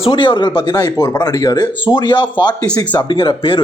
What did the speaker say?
சூர்யா அவர்கள் பார்த்தீங்கன்னா இப்போ ஒரு படம் நடிக்கிறாரு. சூர்யா 46 அப்படிங்கிற பேர்.